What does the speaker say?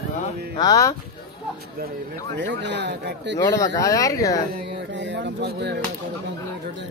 ನೋಡ್ಬೇಕಾ ಯಾರಿಗೆ?